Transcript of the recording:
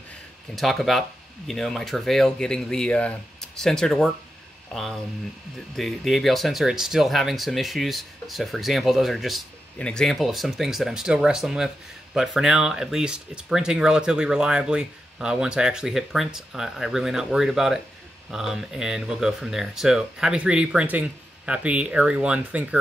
We can talk about, you know, my Travail getting the sensor to work. The ABL sensor, it's still having some issues. So for example, those are just an example of some things that I'm still wrestling with. But for now, at least, it's printing relatively reliably. Once I actually hit print, I'm really not worried about it. And we'll go from there. So happy 3D printing, happy Eryone Thinker.